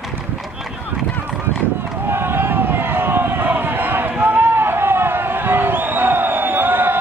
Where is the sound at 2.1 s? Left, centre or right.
Right.